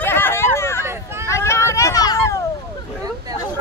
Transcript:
Arena.